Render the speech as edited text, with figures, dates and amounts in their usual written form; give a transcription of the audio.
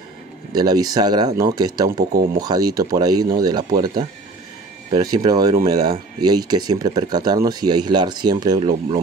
De la bisagra, ¿no? Que está un poco mojadito por ahí, ¿no? De la puerta. Pero siempre va a haber humedad y hay que siempre percatarnos y aislar siempre lo